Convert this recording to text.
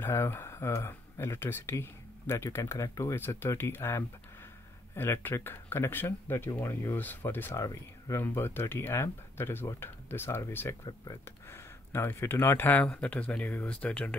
Have electricity that you can connect to. It's a 30 amp electric connection that you want to use for this RV. Remember, 30 amp, that is what this RV is equipped with. Now if you do not have, that is when you use the generator.